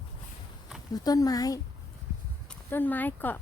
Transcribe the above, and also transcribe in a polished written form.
ดูต้นไม้ ต้นไม้เกาะ